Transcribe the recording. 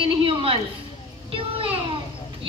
In humans? 2.